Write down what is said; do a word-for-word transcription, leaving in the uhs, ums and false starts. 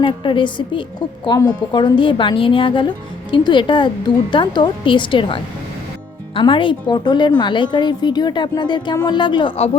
একটা রেসিপি খুব কম উপকরণ দিয়ে বানিয়ে নেওয়া গেল, কিন্তু এটা দুর্দান্ত টেস্টের হয়। আমার এই পটলের মালাইকারির ভিডিওটা আপনাদের কেমন লাগলো? অবশ্যই।